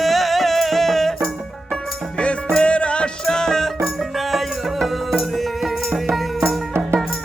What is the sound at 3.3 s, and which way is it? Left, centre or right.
Music, centre.